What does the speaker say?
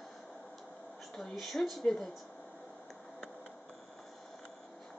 Что еще тебе дать.